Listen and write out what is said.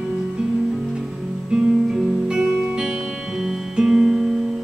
(no speech)